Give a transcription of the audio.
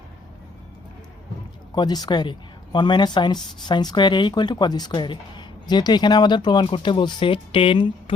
Cos square A, one minus sine square A equal to cos square A. যেহেতু এখানে আমাদের প্রমাণ করতে বলছে 10 টু